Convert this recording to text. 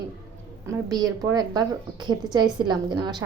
আমার বিয়ের পর একবার খেতে চাইছিলাম, কিন্তু আমার।